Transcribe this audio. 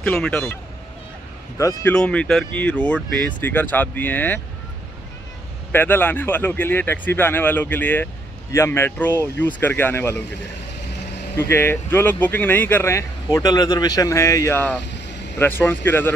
Kilometre हो, 10 kilometre की road पे स्टिकर छाप दिए हैं पैदल आने वालों के लिए, टैक्सी पे आने वालों के लिए या मेट्रो यूज़ करके आने वालों के लिए, क्योंकि जो लोग बुकिंग नहीं कर रहे हैं, होटल रिजर्वेशन है या रेस्टोरेंट्स की।